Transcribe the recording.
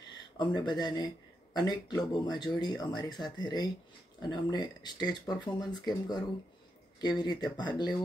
અમને બધાને અનેક ક્લબોમાં જોડી, અમારી સાથે રહી અને અમને સ્ટેજ પરફોર્મન્સ કેમ કરવું, કેવી રીતે ભાગ લેવો.